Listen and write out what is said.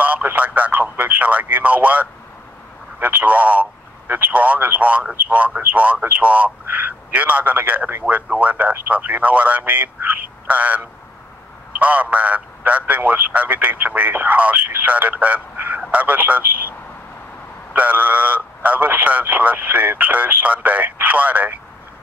It's like that conviction, like, you know what? It's wrong. It's wrong, it's wrong, it's wrong, it's wrong, it's wrong. You're not going to get anywhere doing that stuff. You know what I mean? And, oh, man, that thing was everything to me, how she said it. And ever since, let's see, today's Sunday, Friday.